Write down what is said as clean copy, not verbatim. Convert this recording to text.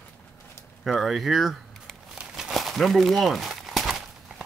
Got right here, number 1.